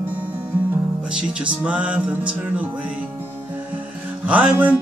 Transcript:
But she just smiled and turned away. I went.